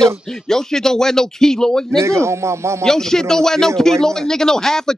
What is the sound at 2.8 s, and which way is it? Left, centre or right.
A man's voice, centre.